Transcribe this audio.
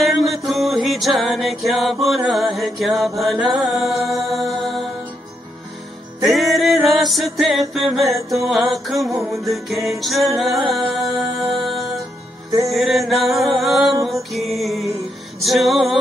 तू ही जाने क्या बुरा है क्या भला, तेरे रास्ते पे मैं तो आंख मूंद के चला, तेरे नाम की जो।